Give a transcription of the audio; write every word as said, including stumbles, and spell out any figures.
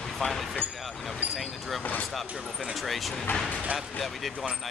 We finally figured out, you know, contain the dribble and stop dribble penetration. After that, we did go on a nice